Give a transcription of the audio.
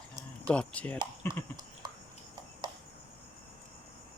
ตอบแชท